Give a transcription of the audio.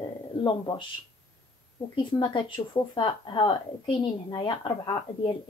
l'embauche. وكيف ما كتشوفوا فها كاينين هنايا أربعة ديال.